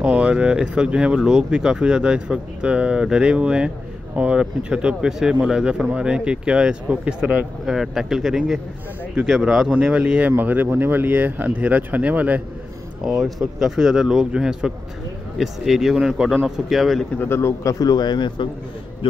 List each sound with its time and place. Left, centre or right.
0.0 s speech: centre
7.6 s speech: centre
13.0 s speech: centre
17.2 s a man's voice: left
17.8 s speech: left